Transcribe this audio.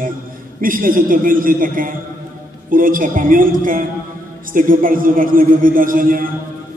Myślę, że to będzie taka urocza pamiątka z tego bardzo ważnego wydarzenia.